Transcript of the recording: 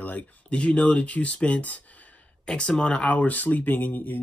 Like, did you know that you spent X amount of hours sleeping and